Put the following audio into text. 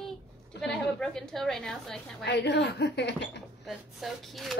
Too bad I have a broken toe right now, so I can't wear it. I know. But it's so cute.